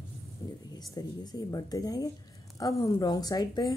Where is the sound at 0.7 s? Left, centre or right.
Centre.